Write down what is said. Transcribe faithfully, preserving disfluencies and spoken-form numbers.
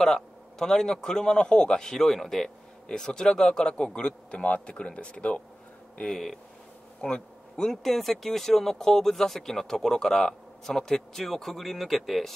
から隣の車の方が広いので、えー、そちら側からこうぐるって回ってくるんですけど、えー、この運転席後ろの後部座席のところからその鉄柱をくぐり抜けて。